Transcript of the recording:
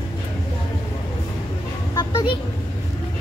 پاپا جی۔